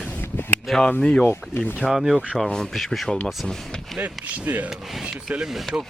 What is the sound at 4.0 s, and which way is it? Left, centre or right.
Speech, right.